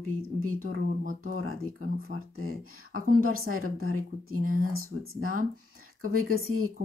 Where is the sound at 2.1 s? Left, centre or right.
Right.